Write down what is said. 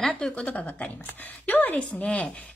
なということがわかります。要はですね、